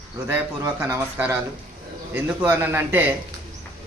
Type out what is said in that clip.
హృదయపూర్వక నమస్కారాలు. ఎందుకు అనంటే,